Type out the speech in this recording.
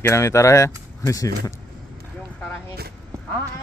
Kinami tarahe. Yung tarahe.